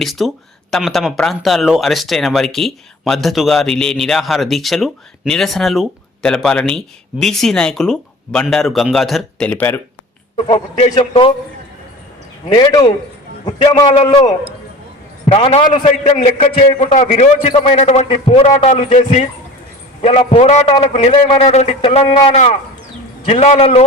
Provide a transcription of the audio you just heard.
ఖండిస్తూ తమ తమ ప్రాంతాల్లో అరెస్టైన వారికి మద్దతుగా రిలే నిరాహార దీక్షలు, నిరసనలు తెలపాలని బీసీ నాయకులు బండారు గంగాధర్ తెలిపారు. ఒక ఉద్దేశంతో నేడు ఉద్యమాలలో ప్రాణాలు సైతం లెక్క చేయకుండా విరోచితమైనటువంటి పోరాటాలు చేసి ఇలా పోరాటాలకు నిలయమైనటువంటి తెలంగాణ జిల్లాలలో.